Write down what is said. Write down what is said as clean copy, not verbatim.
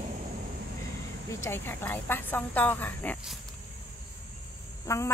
ดีใจคักหลาย ปะ ส่องต่อค่ะ เนี่ย หลังบ